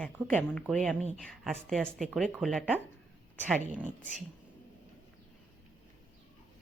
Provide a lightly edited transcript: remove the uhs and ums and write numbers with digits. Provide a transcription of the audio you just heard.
দেখো কেমন করে আমি আস্তে আস্তে করে খোলাটা ছাড়িয়ে নিচ্ছি।